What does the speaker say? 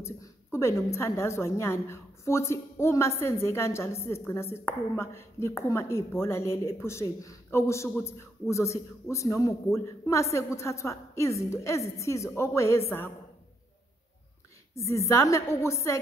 Kube nomthandazwanyana futhi uma senze kanjalo size sigcina siqhuma, liqhuma ibhola lelo ephusheni, okusho ukuthi uzothi uthi noma ugula, mase kuthathwa izinto ezithize okwezakho zizame.